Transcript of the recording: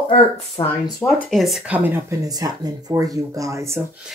Earth signs, what is coming up and is happening for you guys?